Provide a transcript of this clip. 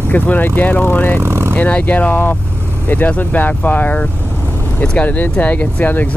Because when I get on it and I get off, it doesn't backfire. It's got an intake, it's got an